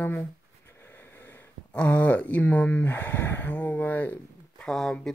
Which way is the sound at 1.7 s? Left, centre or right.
Centre.